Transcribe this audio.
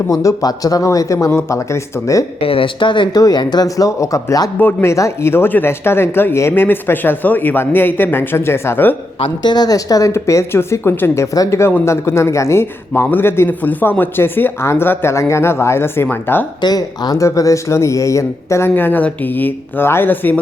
ముందు పచ్చదనం అయితే మనల్ని పలకరిస్తుంది. రెస్టారెంట్ ఎంట్రన్స్ లో ఒక బ్లాక్ బోర్డ్ మీద ఈ రోజు రెస్టారెంట్ లో ఏమేమి స్పెషల్స్ ఇవన్నీ అయితే మెన్షన్ చేశారు. అంతేనా రెస్టారెంట్ పేరు చూసి కొంచెం డిఫరెంట్ గా ఉందనుకున్నాను, కానీ మామూలుగా దీని ఫుల్ ఫామ్ వచ్చేసి ఆంధ్ర తెలంగాణ రాయలసీమ అంట. అంటే ఆంధ్రప్రదేశ్లోని ఏఎన్, తెలంగాణలో టీఈ, రాయలసీమ.